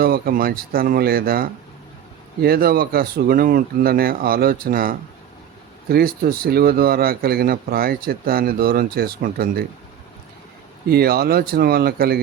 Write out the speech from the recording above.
ఒక మంచితనము లేదా ఏదో ఒక సుగుణం ఉంటుందనే ఆలోచన క్రీస్తు శిలువ ద్వారా కలిగిన ప్రాయశ్చిత్తాన్ని దూరం చేసుకుంటుంది. ఈ ఆలోచన వలన కలిగే.